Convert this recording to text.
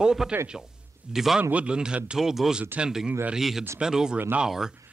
Full potential. Devon Woodland had told those attending that he had spent over an hour